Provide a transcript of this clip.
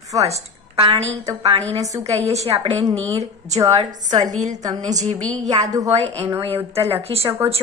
First પાણી, તો પાણીને શું કહીએ છીએ આપણે? નીર, જળ, સલીલ. તમને જે બી યાદ હોય એનો એ ઉત્તર લખી શકો છો.